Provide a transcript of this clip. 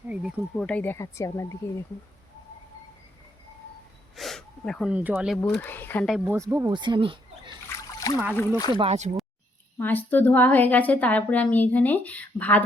এই দেখুন, পুরোটাই দেখাচ্ছি আপনার দিকে। এই দেখুন, এখন জলে এখানটায় বসবো, বসে আমি মাছগুলোকে বাছবো। মাছ তো ধোয়া হয়ে গেছে, তারপরে আমি এখানে ভাত।